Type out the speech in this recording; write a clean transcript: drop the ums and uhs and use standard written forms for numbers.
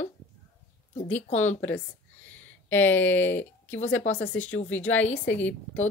De compras. Que você possa assistir o vídeo aí, seguir todo.